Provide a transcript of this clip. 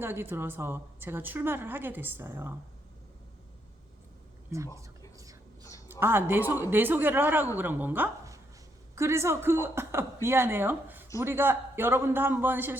생각이 들어서 제가 출마를 하게 됐어요. 아, 내 소개를 하라고 그런 건가? 그래서 미안해요. 우리가 여러분도 한번 실수.